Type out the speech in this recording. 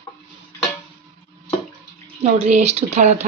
ನೋಡ್ರಿ ಎಷ್ಟು ಥಳ.